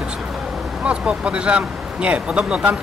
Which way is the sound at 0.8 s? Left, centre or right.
Centre.